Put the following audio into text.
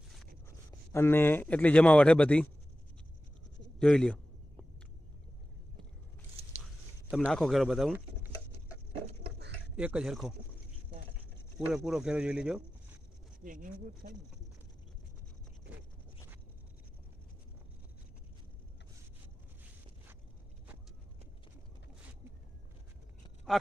અને એટલી જમાવટ છે બધી, જોઈ લ્યો. તમને આખો ઘેરો બતાવું, એક જ હરખો પૂરેપૂરો ઘેરો જોઈ લેજો.